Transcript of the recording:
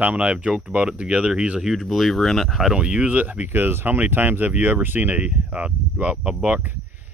Tom and I have joked about it together. He's a huge believer in it. I don't use it because how many times have you ever seen a buck